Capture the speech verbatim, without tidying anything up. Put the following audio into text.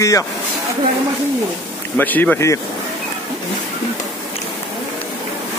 मच्छी मच्छी।